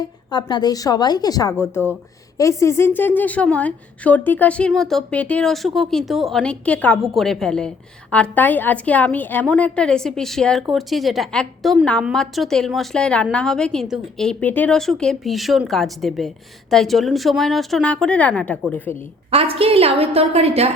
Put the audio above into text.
আপনাদের সবাইকে স্বাগত। এই সিজন চেঞ্জের সময় সর্দি কাশির মতো পেটের অসুখও কিন্তু অনেককে কাবু করে ফেলে। আর তাই আজকে আমি এমন একটা রেসিপি শেয়ার করছি যেটা একদম নামমাত্র তেল মশলায় রান্না হবে, কিন্তু এই পেটের অসুখে ভীষণ কাজ দেবে। তাই চলুন সময় নষ্ট না করে রান্নাটা করে ফেলি। আজকে এই লাউয়ের তরকারিটা।